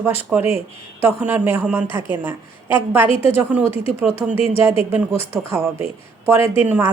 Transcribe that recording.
বসবাস করে তখন আর মেহমান থাকে না। এক বাড়িতে যখন অতিথি প্রথম দিন যায় দেখবেন গোস্ত খাওয়াবে, পরের দিন মাছ।